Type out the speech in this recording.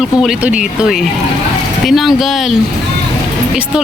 Kuhol ito dito eh. Tinanggal. Stall.